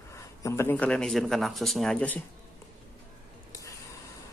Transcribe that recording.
Yang penting kalian izinkan aksesnya aja sih.